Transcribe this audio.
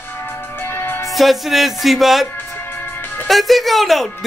Sensitive Seabot. I think, oh no.